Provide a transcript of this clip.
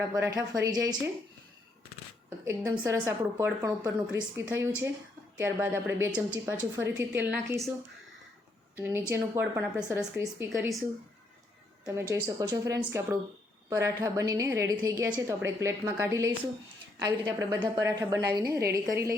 પરાઠા ફરી જાય છે. એકદમ સરસ આપણું પડ પણ ઉપરનું ક્રિસ્પી થયું છે. ત્યારબાદ આપણે 2 ચમચી પાછું ફરીથી તેલ નાખીશું અને નીચેનું પડ પણ આપણે સરસ ક્રિસ્પી કરીશું. તમે જોઈ શકો છો ફ્રેન્ડ્સ કે આપણું પરાઠા બનીને રેડી થઈ ગયા છે. તો આપણે એક પ્લેટમાં કાઢી લઈશું. આવી રીતે આપણે બધા પરાઠા બનાવીને રેડી કરી લઈશું.